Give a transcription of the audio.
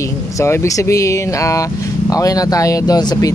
So ibig sabihin, okay na tayo doon sa